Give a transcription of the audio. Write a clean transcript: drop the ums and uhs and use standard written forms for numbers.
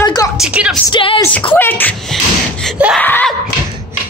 I got to get upstairs, quick! Ah!